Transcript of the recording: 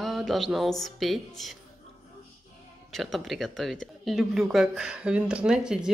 Должна успеть что-то приготовить. Люблю, как в интернете.